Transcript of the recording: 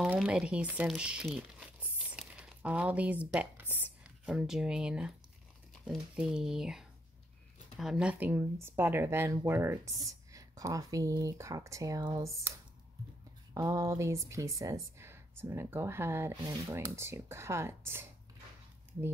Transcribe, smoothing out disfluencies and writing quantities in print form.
Foam adhesive sheets. All these bits from doing the Nothing's Better Than Words, coffee, cocktails, all these pieces. So I'm going to go ahead and I'm going to cut.